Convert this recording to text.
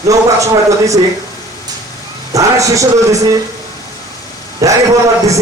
নৌকার সময় তো দিছি, ধানের শীষে তো দিছি, দাঁড়িপাল্লার দিছি।